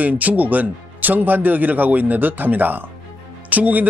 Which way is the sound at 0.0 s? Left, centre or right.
Right.